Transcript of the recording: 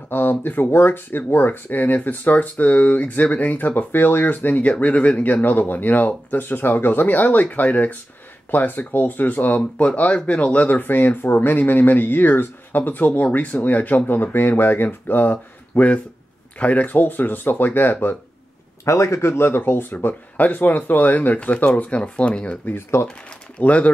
If it works, it works. And if it starts to exhibit any type of failures, then you get rid of it and get another one. You know, that's just how it goes. I mean, I like Kydex plastic holsters, but I've been a leather fan for many, many, many years. Up until more recently, I jumped on the bandwagon with Kydex holsters and stuff like that. But I like a good leather holster. But I just wanted to throw that in there because I thought it was kind of funny. These thought leather.